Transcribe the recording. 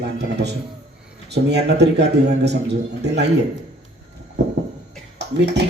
लहानपणापासून. सो मी यांना तरी का दिव्यांग समजू? आणि ते नाही आहेत. मी ठीक.